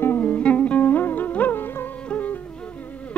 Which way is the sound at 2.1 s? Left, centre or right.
Left.